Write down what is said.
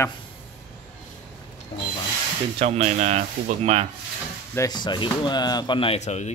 Bên trong này là khu vực màng. Đây, sở hữu con này sở hữu.